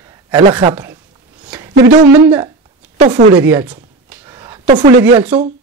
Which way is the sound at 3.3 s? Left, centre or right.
Centre.